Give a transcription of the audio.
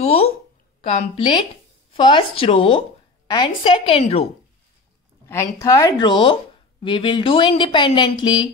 To complete first row and second row, and third row we will do independently.